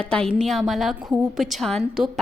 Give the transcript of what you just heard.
ताईंनी आम्हाला खूप छान तो.